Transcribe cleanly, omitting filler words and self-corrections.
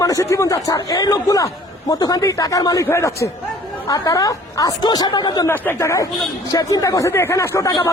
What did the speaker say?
মানুষের জীবন যাচ্ছে, আর এই লোকগুলা মধ্যখান থেকে টাকার মালিক হয়ে যাচ্ছে। আর তারা আজকেও সে টাকার জন্য আসছে এক জায়গায়, সে চিন্তা করছে যে এখানে আসলেও টাকা পাবে।